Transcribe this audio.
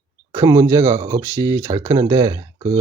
큰 문제가 없이 잘 크는데 그